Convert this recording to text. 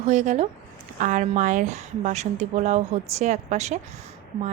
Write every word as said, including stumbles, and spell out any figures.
হয়ে গেল। আর মায়ের বাসন্তী পোলাও হচ্ছে একপাশে। মা।